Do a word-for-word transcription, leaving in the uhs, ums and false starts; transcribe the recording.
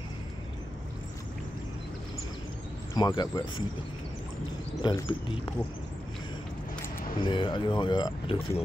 Might get wet feet. Down a bit deeper. No, I don't, I don't think.